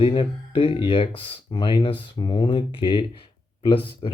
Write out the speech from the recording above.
18x minus 3k plus.